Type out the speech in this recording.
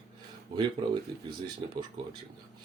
Виправити фізичне пошкодження.